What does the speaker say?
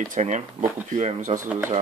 Cenie, bo kupiłem za